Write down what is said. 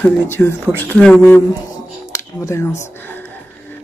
Wiecie, poprzednią moją wodę nos.